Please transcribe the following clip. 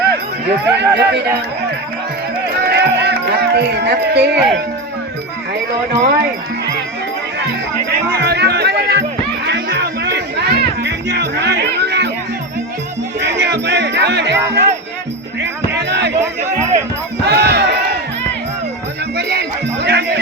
ยกที่ 1 ยกที่ 1 นับตี นับตี ไฮโลน้อย แทงยาวไป แทงยาวไป แทงยาวไป เฮ้ย แทงเลย